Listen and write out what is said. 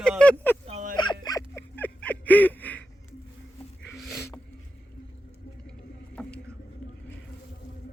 বাবারে।